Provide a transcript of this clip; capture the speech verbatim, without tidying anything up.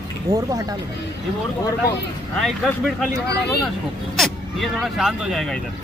Bore को हटा लो। ये बोर को हटाओ। हाँ, एक दस मिनट खाली वहाँ डालो ना इसको, ये थोड़ा शांत हो जाएगा इधर।